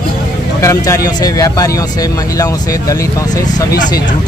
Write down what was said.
कर्मचारियों से, व्यापारियों से, महिलाओं से, दलितों से, सभी से झूठ।